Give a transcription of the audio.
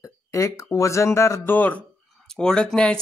एक वजनदार दोर ओढत न्यायचा.